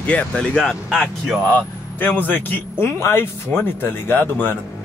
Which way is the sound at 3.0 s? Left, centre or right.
Left.